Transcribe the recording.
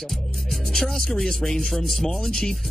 Churrascarias range from small and cheap